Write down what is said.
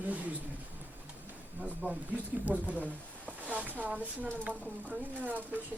Не дійсний. Нацбанк. Дійсний позов подали? Так, Національним банком України при участі.